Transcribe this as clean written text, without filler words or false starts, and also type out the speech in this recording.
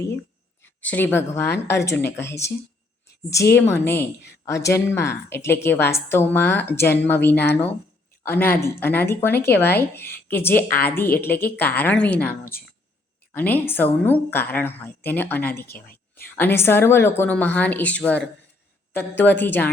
શ્રી ભગવાન અર્જુનને કહે છે, જે મને અજન્મા એટલે કે વાસ્તવમાં જન્મ વિનાનો, અનાદિ, અનાદિ કોને કહેવાય? કે જે આદિ એટલે કે કારણ વિનાનો છે અને સૌનું કારણ હોય તેને અનાદિ કહેવાય. અને સર્વ લોકોનો મહાન ઈશ્વર તત્વથી જાણ.